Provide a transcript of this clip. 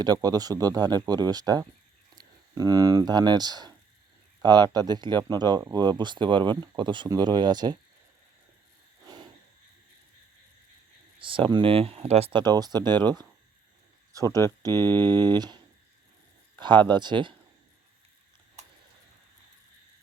এটা কত সুন্দর ধানের পরিবেশটা। ধানের কালারটা দেখলে আপনারা বুঝতে পারবেন কত সুন্দর হয়ে আছে। সামনে রাস্তাটা অবস্থা ন্যারো, ছোট একটি খাদ আছে।